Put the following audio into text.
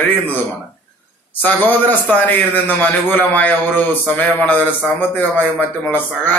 കഴിയുന്നതുമാണ്. സഹോദര സ്ഥാനിയിൽ നിന്നും അനുകൂലമായ ഒരു സമയമാണ്. അതുപോലെ സാമ്പത്തികമായും മറ്റുമുള്ള സഹായം.